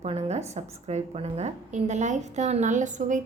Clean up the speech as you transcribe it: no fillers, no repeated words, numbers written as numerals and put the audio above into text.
பண்ணுங்கள், சப்ஸ்கிரைப் பண்ணுங்கள். இந்த லைஃப் தான் நல்ல சுவை.